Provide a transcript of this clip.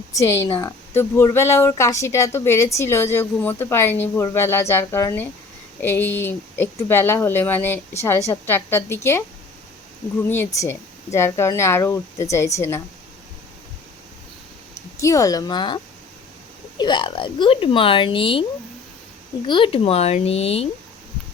উঠছেই না। তো ভোরবেলা ওর কাশিটা এত বেড়েছিল যে ঘুমোতে পারেনি ভোরবেলা, যার কারণে এই একটু বেলা হলে মানে 7:30 8টার দিকে ঘুমিয়েছে, যার কারণে আরও উঠতে চাইছে না। কি হলো মা? বাবা, good morning, good morning.